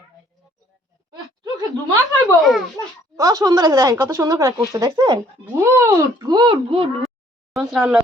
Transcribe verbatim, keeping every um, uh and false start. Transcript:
চোখে ধুমা খাইবো। কত সুন্দর হয়েছে দেখেন, কত সুন্দর করে করছে দেখছেন। Good good good. মাছ রান্না।